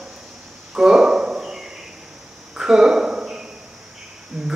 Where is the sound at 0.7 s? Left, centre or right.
Centre.